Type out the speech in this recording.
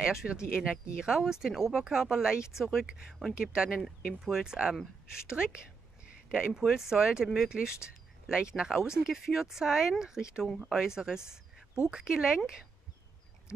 Erst wieder die Energie raus, den Oberkörper leicht zurück und gebe dann den Impuls am Strick. Der Impuls sollte möglichst leicht nach außen geführt sein, Richtung äußeres Buggelenk.